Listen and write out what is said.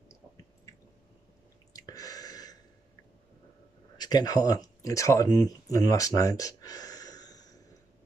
It's getting hotter. It's hotter than last night.